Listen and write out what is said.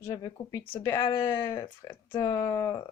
Żeby kupić sobie, ale to.